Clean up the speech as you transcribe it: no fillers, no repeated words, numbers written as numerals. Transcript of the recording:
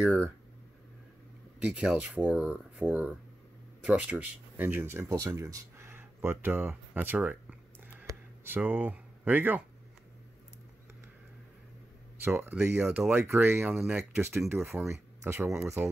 Decals for thrusters, engines, impulse engines, but that's all right. So there you go. So the light gray on the neck just didn't do it for me. That's why I went with